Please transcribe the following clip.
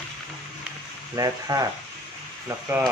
แร่ธาตุ แล้วก็